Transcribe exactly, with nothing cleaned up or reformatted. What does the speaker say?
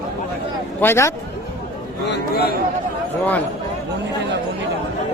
কয় দাঁত? জোয়ান।